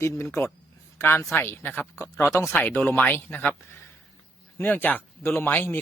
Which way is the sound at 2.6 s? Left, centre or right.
Left.